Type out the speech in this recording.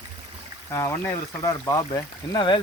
உடனே இவர் சொல்கிறார், பாபு என்ன வேலை?